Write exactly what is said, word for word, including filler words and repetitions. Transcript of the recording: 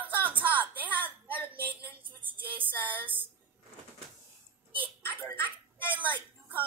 On top. They have better maintenance, which Jay says. Yeah, I can, I can say like UConn.